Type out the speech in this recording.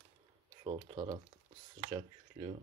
Sol taraf sıcak üflüyor.